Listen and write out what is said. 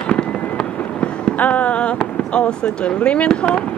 Also to Lee Min Ho.